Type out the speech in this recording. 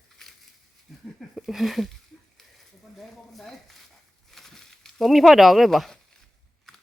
บ่มีพ่อดอกเลยบ่